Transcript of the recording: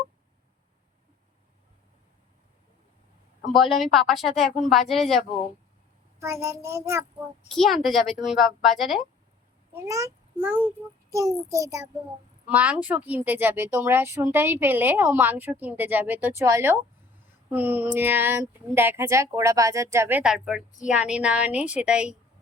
বলো, আমি পাপার সাথে এখন বাজারে যাব। বাজারে যাবো। কি আনতে যাবে তুমি বাজারে? মাংস কিনতে যাবো। মাংস কিনতে যাবে। তোমরা শুনতেই পেলে, ও মাংস কিনতে যাবে। তো চলো দেখা যাক, ওরা বাজার যাবে, তারপর কি আনে না আনে সেটাই।